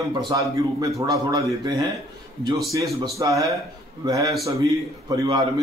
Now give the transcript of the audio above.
हम प्रसाद के रूप में थोड़ा थोड़ा देते हैं। जो शेष बचता है वह सभी परिवार में।